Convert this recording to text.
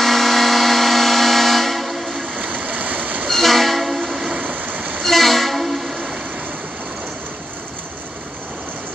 (no speech)